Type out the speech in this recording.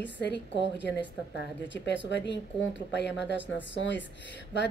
Misericórdia nesta tarde. Eu te peço, vai de encontro, Pai amado das nações, vá.